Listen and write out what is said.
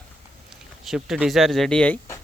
Swift Dzire ZDI.